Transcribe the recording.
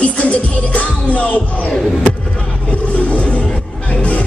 Be syndicated, I don't know.